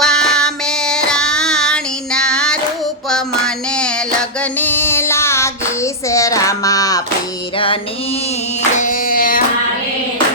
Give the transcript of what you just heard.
મેરાણીના રૂપ, મને લગની લાગી છે રામા પીરની રે. મારે.